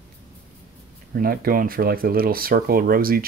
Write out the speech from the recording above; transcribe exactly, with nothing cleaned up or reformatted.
We're not going for like the little circle rosy